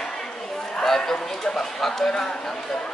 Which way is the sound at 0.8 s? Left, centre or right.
Centre.